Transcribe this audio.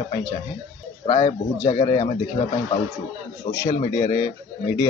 ପାଇଁ ଚାହେଁ। ପ୍ରାୟ ବହୁତ ଜାଗାରେ ଆମେ ଦେଖିବା ପାଇଁ ପାଉଛୁ ସୋସିଆଲ ମିଡ଼ିଆରେ, ମିଡ଼ିଆ।